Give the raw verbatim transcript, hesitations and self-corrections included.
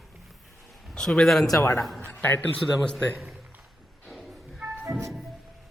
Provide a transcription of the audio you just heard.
सुभेदारांचा वाडा, टायटलसुद्धा मस्त आहे.